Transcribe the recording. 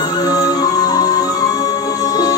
(no speech)